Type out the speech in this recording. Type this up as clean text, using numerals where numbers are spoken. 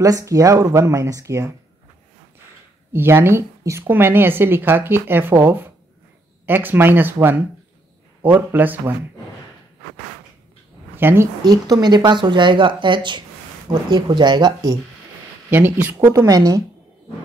Plus किया और 1 minus किया, यानी इसको मैंने ऐसे लिखा कि f of x minus 1 और प्लस 1, यानी एक तो मेरे पास हो जाएगा h और एक हो जाएगा a, यानी इसको तो मैंने।